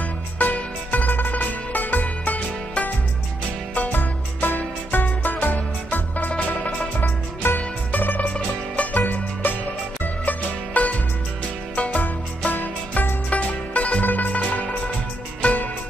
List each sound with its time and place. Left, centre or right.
0.4 s music: left
7.4 s music: left
9.0 s music: left
10.2 s music: left
13.3 s music: left